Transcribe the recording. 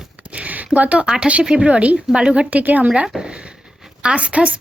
গত 28শে ফেব্রুয়ারি বালুরঘাট থেকে আমরা আস্থা।